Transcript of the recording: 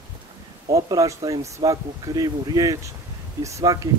Opraštaj im svaku krivu riječ i svaki